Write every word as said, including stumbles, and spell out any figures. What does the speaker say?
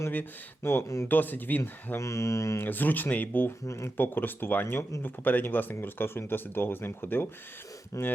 Ну, досить він ем, зручний був по користуванню. Попередній власник мені розказав, що він досить довго з ним ходив.